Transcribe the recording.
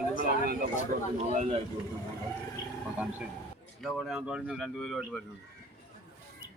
നിങ്ങളാണ് എന്റെ ഫോട്ടോ എടുത്ത് മൊബൈലിൽ അയച്ചു കൊടുക്കുന്നുണ്ട്. അപ്പം സംശയം എന്താ കൂടെ ഞാൻ തുടങ്ങി രണ്ടുപേരുമായിട്ട് വരുന്നുണ്ട്.